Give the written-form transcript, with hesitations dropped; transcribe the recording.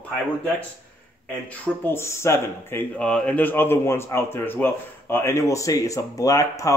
Pyrodex and 777, okay? And there's other ones out there as well. And it will say it's a black